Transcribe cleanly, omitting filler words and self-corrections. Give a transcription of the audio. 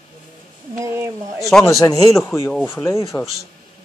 Nee, maar Slangen zijn hele goede overlevers.